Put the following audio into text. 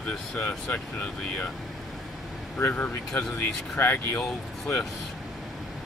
This section of the river because of these craggy old cliffs.